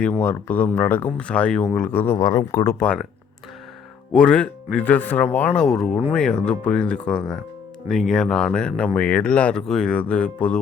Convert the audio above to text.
அற்புதம் நடக்கும். சாய் உங்களுக்கு வந்து வரம் கொடுப்பார். ஒரு நிதர்சனமான ஒரு உண்மையை வந்து புரிந்துக்கோங்க. நீங்கள், நான், நம்ம எல்லாருக்கும் இது வந்து பொதுவாக.